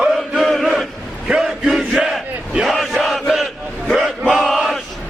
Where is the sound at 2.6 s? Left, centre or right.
Centre.